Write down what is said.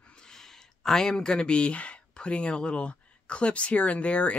I am going to be putting in a little clips here and there.